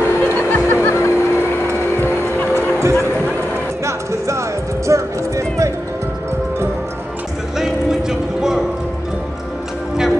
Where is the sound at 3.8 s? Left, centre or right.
Right.